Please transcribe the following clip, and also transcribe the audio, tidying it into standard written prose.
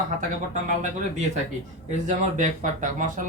হাতা কাপড়টা আমরা আলাদা করে দিয়ে থাকি। এই যে আমার ব্যাক পার্টটা মাশাআল্লাহ।